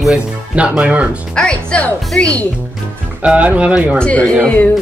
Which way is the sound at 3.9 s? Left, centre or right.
Centre.